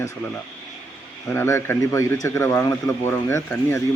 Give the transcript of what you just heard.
சொல்லலாம். அதனால் கண்டிப்பாக இருசக்கர வாகனத்தில் போகிறவங்க தண்ணி அதிகமாக.